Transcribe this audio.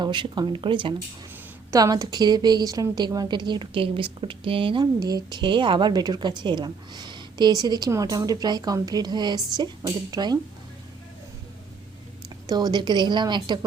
অবশ্যই কমেন্ট করে জানাও। তো আমার তো খিদে পেয়ে গেছিলাম, আমি টেক মার্কেট গিয়ে একটু কেক বিস্কুট কিনে নিলাম, দিয়ে খেয়ে আবার বেটুর কাছে এলাম। তো এসে দেখি মোটামুটি প্রায় কমপ্লিট হয়ে এসছে ওদের ড্রয়িং। তো ওদেরকে দেখলাম একটা।